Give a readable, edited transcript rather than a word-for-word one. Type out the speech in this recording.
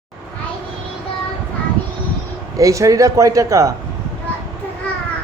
এই শাড়িটা কয় টাকা?